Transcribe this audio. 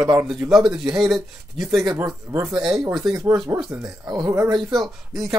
About them. Did you love it? Did you hate it? Did you think it's worth an A, or you think it's worse than that? However you felt, leave a comment.